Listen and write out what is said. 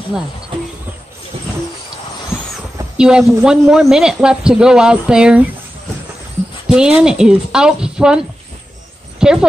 Left. You have one more minute left to go out there. Dan is out front. Careful.